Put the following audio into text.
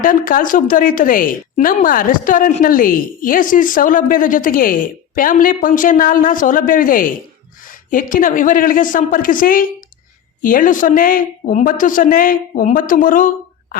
Mutton ಕಾಲ್ soup ದೊರೆಯುತ್ತದೆ. ನಮ್ಮ ರೆಸ್ಟೋರೆಂಟ್ನಲ್ಲಿ ಎಸಿ ಸೌಲಭ್ಯದ ಜೊತೆಗೆ ಫ್ಯಾಮಿಲಿ ಫಂಕ್ಷನ್ ಹಾಲ್ನ ಸೌಲಭ್ಯವಿದೆ. ಹೆಚ್ಚಿನ ವಿವರಗಳಿಗೆ ಸಂಪರ್ಕಿಸಿ 709093.